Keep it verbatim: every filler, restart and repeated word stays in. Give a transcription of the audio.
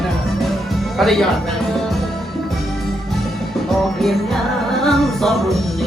เขาได้ยอดนะ ออกเรียนงามสองรุ่น.